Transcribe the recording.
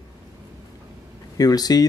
You will see